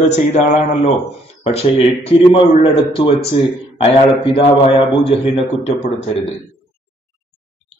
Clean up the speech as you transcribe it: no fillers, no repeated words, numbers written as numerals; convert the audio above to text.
ചെയ്ത ആളാണല്ലോ. പക്ഷേ ഇക്രിമ ഉള്ളിടത്ത് വച്ച് അയാളെ പിതാവായ അബൂജഹലിനെ കുറ്റപ്പെടുത്തരുത്.